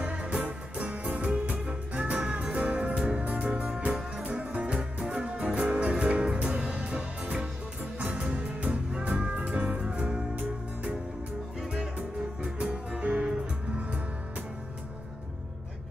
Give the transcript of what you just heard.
(no speech)